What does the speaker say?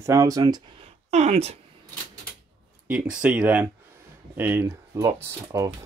And you can see them in lots of